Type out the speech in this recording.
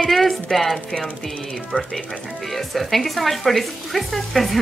This than film the birthday present video. So thank you so much for this Christmas present.